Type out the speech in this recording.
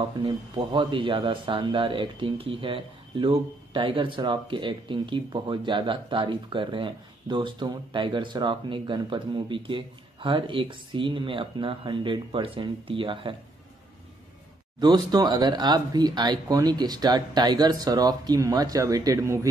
ने बहुत ही ज़्यादा शानदार एक्टिंग की है। लोग टाइगर श्रॉफ के एक्टिंग की बहुत ज़्यादा तारीफ कर रहे हैं। दोस्तों, टाइगर श्रॉफ ने गणपत मूवी के हर एक सीन में अपना 100% दिया है। दोस्तों, अगर आप भी iconic star tiger Shroff की much awaited movie.